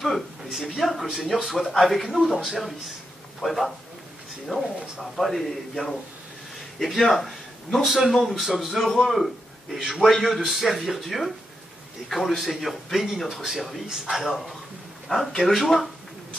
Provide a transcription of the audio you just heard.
Peu, mais c'est bien que le Seigneur soit avec nous dans le service. Vous ne trouvez pas? Sinon, ça ne va pas aller bien loin. Eh bien, non seulement nous sommes heureux et joyeux de servir Dieu, et quand le Seigneur bénit notre service, alors, hein, quelle joie!